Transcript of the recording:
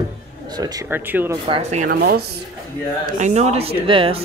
So our two little glass animals. I noticed this.